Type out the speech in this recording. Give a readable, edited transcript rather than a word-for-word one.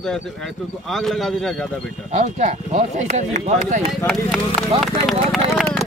तो ऐसे तो आग लगा देना ज्यादा बेटर। और क्या, बहुत सही सर जी, बहुत सही, बहुत सही, बहुत सही।